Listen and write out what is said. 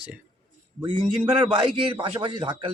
Engine ভ্যানের বাইকের পাশাপাশি ধাক্কা।